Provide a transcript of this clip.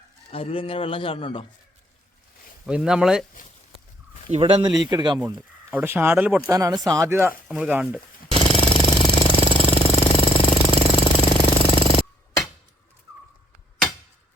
അരുവിലിങ്ങനെ വെള്ളം ചാടുന്നുണ്ടോ? അപ്പോൾ ഇന്ന് നമ്മൾ ഇവിടെ നിന്ന് ലീക്ക് എടുക്കാൻ പോകുന്നുണ്ട്. അവിടെ ഷാഡൽ പൊട്ടാനാണ് സാധ്യത നമ്മൾ കാണുന്നുണ്ട്.